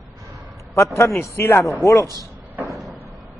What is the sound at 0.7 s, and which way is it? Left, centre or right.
A man's voice, left.